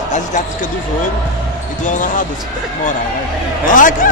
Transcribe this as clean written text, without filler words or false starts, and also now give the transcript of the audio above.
As estatísticas do jogo e do narrador. Moral, vai. Vai, cara.